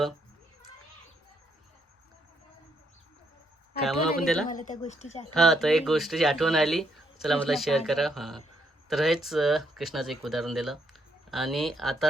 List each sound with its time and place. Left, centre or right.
4.2 s speech: centre
4.4 s speech: left
5.3 s speech: centre